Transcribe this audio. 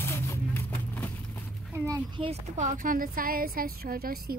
And then here's the box. On the side it says JoJo Siwa.